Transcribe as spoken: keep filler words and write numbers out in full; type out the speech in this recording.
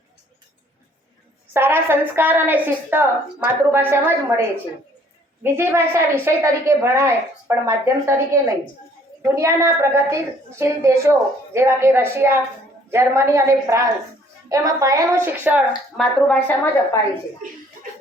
સારા સંસ્કાર અને શિસ્ત માતૃભાષામાં જ મળે છે. બીજી ભાષા વિષય તરીકે ભણાય, પણ માધ્યમ તરીકે નહીં. દુનિયાના પ્રગતિશીલ દેશો જેવા કે રશિયા, જર્મની અને ફ્રાન્સ, એમાં પાયાનું શિક્ષણ માતૃભાષામાં જ અપાય છે.